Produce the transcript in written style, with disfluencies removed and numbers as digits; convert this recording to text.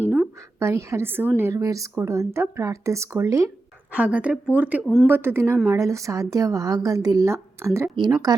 ನೀನು ಪರಿಹರಿಸು, ನೆರವೇರಿಸ್ಕೊಡು ಅಂತ ಪ್ರಾರ್ಥಿಸ್ಕೊಳ್ಳಿ. ಹಾಗಾದರೆ ಪೂರ್ತಿ 9 ದಿನ ಮಾಡಲು ಸಾಧ್ಯವಾಗೋದಿಲ್ಲ ಅಂದರೆ ಏನೋ.